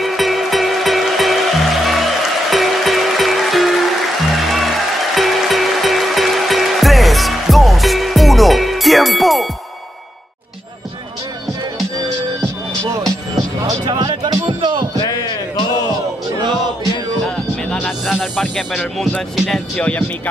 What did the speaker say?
3, 2, 1, ¡tiempo! ¡Vamos, chavales, todo el mundo! 3, 2, 1, Me da la entrada al parque, pero el mundo en silencio. Y en mi